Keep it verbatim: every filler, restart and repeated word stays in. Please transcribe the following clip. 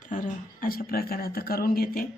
तर अशा प्रकारे आता करून घेते.